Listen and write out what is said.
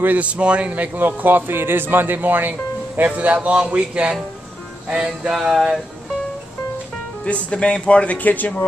This morning to make a little coffee. It is Monday morning after that long weekend, and this is the main part of the kitchen where